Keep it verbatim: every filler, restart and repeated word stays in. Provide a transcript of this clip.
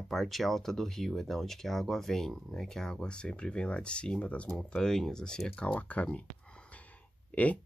A parte alta do rio é da onde que a água vem, né? Que a água sempre vem lá de cima das montanhas, assim, é Kawakami. E